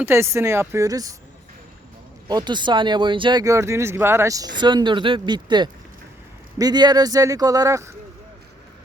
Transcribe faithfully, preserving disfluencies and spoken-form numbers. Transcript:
Testini yapıyoruz. otuz saniye boyunca gördüğünüz gibi araç söndürdü, bitti. Bir diğer özellik olarak.